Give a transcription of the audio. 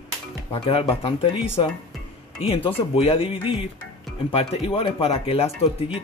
Va a quedar bastante lisa. Y entonces voy a dividir en partes iguales para que las tortillitas